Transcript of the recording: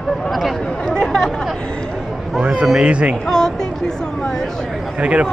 Okay. Oh, it's amazing. Oh, thank you so much. Can I get a